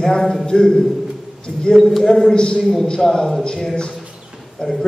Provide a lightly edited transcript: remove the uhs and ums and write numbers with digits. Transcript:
Have to do to give every single child a chance at a